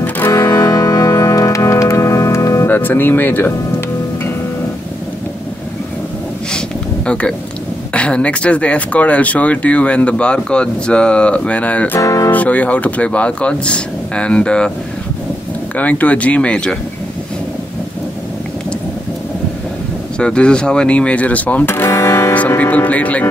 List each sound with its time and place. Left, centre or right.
0.3 s music: left
2.7 s speech: left
7.1 s speech: centre
12.0 s music: left
12.3 s speech: centre
15.7 s speech: centre
20.2 s speech: centre; by 22.3 s left
22.6 s speech: left